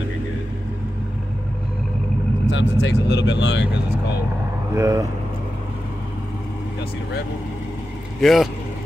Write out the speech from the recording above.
You're good. Sometimes it takes a little bit longer because it's cold. Yeah. You all see the red one? Yeah.